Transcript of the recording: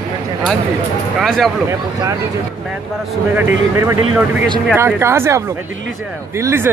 हाँ जी, कहाँ से आप लोग? मैं 4 दिन से, मैं तुम्हारा सुबह का डेली, मेरे पास डेली नोटिफिकेशन भी आती है। कहाँ से आप लोग? मैं दिल्ली से आया हूँ। दिल्ली से।